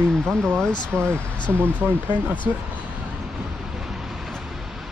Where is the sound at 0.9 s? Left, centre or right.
Right.